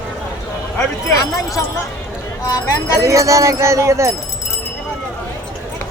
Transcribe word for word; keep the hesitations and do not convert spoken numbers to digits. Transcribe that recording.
আমরা ইনশাল্লাহ ভ্যান গাড়ি এদিকে দেন একটা, এদিকে দেন।